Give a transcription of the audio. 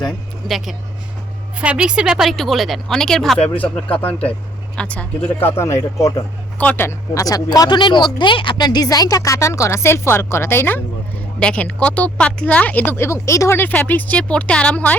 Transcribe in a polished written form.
দেখেন ফ্যাব্রিক্সের ব্যাপারে একটু বলে দেন, অনেকের ভাব ফ্যাব্রিক্স আপনার কাতান টাইপ। আচ্ছা, কিন্তু এটা কাতান না, এটা কটন। কটন। আচ্ছা, কটনের মধ্যে আপনার ডিজাইনটা কাতান করা, সেলফ ওয়ার্ক করা, তাই না? দেখেন কত পাতলা, এবং এই ধরনের ফ্যাব্রিক্স যে পরতে আরাম হয়।